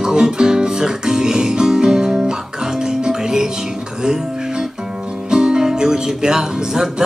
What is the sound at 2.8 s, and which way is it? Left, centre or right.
Music, centre.